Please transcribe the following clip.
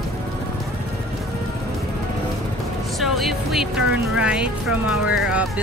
So if we turn right from our